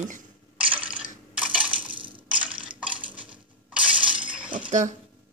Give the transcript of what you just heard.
없다.